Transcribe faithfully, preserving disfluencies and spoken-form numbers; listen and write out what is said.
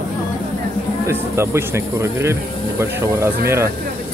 То есть это обычный куры-гриль небольшого размера.